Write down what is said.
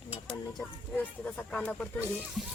आपण याच्यात व्यवस्थित असा कांदा परतून घेऊ.